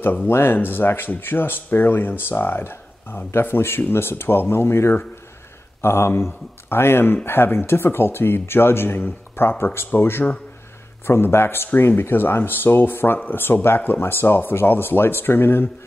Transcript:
The lens is actually just barely inside. I'm definitely shooting this at 12 millimeter. I am having difficulty judging proper exposure from the back screen because I'm so backlit myself. There's all this light streaming in.